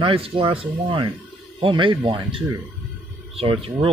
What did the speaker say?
Nice glass of wine. Homemade wine, too. So it's real.